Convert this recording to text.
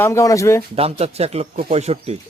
দাম কেমন আসবে? দাম চাচ্ছে 1,65,000।